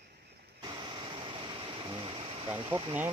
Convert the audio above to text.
ก๋านทดน้